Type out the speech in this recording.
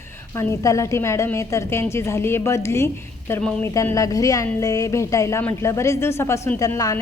आणि तलाठी मॅडम आहे, तर त्यांची झाली आहे बदली. तर मग मी त्यांना घरी आणले भेटायला. म्हटलं बरेच दिवसापासून त्यांना.